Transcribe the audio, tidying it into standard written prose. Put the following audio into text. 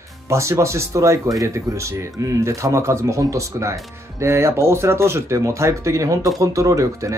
バシバシストライクは入れてくるし、で、球数もほんと少ない。で、やっぱ大瀬良投手ってもうタイプ的にほんとコントロール良くてね、